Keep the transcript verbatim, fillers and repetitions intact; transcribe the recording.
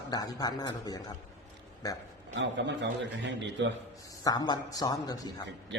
ปดาห์ที่ผ่านมาเราเป็นหยังครับ แบบ เอ้ากับมันเขาก็แห้งดีตัว สามวันซ้อนจังซี่ครับ อยาก